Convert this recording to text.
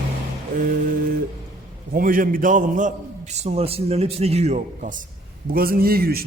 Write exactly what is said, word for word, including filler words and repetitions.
E, homojen bir dağılımla pistonlara, silindirlerin hepsine giriyor gaz. Bu gazı niye giriyor şimdi?